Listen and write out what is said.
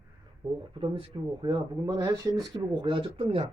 Oh, bu da mis gibi kokuyor ha. Bugün bana her şey mis gibi kokuyor. Acıktım ya.